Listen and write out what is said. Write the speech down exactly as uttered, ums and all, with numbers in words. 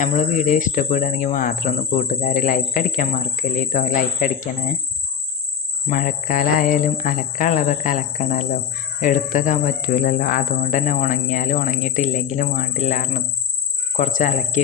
നമ്മൾ വീഡിയോ ഇഷ്ടപ്പെടുകയാണെങ്കിൽ മാത്രം ഒന്ന് കൂട്ടുകാർ ലൈക്ക് അടിക്കാൻ മറക്കല്ലേ കേട്ടോ, ലൈക്ക് അടിക്കണേ. മഴക്കാലമായാലും അലക്കാനുള്ളതൊക്കെ അലക്കണമല്ലോ, എടുത്തേക്കാൻ പറ്റൂലല്ലോ. അതുകൊണ്ട് തന്നെ ഉണങ്ങിയാലും ഉണങ്ങിയിട്ടില്ലെങ്കിലും വേണ്ടില്ലായിരുന്നു കുറച്ച് അലക്കി.